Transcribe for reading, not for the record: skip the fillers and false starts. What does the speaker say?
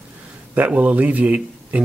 That will alleviate any